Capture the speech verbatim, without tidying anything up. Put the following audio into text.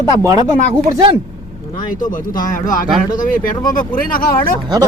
બળે તો નાખવું પડશે ને. ના, એ તો બધું થાય. હેડો આગળ હેડો, તમે પેટ્રોલ પંપે પૂરી નાખાવ, હેડો. હેડો.